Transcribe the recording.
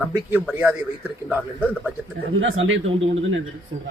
நம்பிக்கையும் மரியாதையை வைத்திருக்கின்றார்கள் என்பது இந்த பட்ஜெட்ல அதுதான் சந்தேகத்தை உண்டு பண்ணுதுன்னு சொல்றாங்க.